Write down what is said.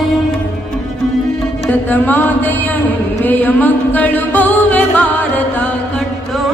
ಭಾರತ ಮಾತೆಯ ಹೆಮ್ಮೆಯ ಮಕ್ಕಳು, ಭವ್ಯ ಭಾರತ ಕಟ್ಟೋಣ.